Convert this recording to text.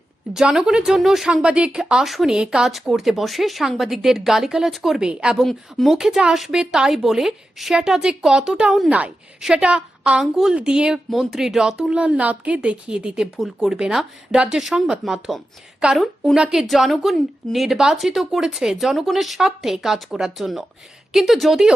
জনগণের জন্য সাংবাদিক আসনে কাজ করতে বসে সাংবাদিকদের গালিগালাজ করবে এবং মুখে যা আসবে তাই বলে, সেটা যে কতটা অন্যায় সেটা আঙ্গুল দিয়ে মন্ত্রী রতনলাল নাথকে দেখিয়ে দিতে ভুল করবে না রাজ্যের সংবাদ মাধ্যম। কারণ উনাকে জনগণ নির্বাচিত করেছে জনগণের স্বার্থে কাজ করার জন্য। কিন্তু যদিও